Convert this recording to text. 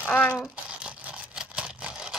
Oan.